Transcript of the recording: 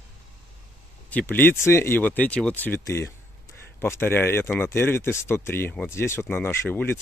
Теплицы и вот эти вот цветы. Повторяю, это на Тервете 103. Вот здесь вот на нашей улице.